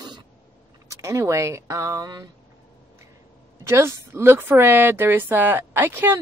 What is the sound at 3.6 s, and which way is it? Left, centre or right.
Speech, right.